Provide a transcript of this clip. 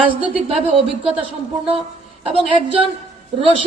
রাজনৈতিকভাবে অভিজ্ঞতা সম্পূর্ণ এবং একজন।